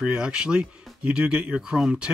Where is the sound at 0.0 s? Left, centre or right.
Centre.